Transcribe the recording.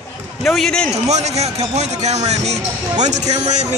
No, you didn't. Come on, point the camera at me. Point the camera at me.